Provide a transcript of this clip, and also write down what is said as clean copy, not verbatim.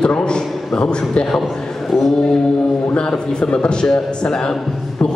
Tranches ما همش نتاعهم، ونعرف اللي فما برشا سلعه.